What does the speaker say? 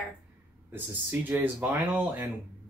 This is CJ's Vinyl, and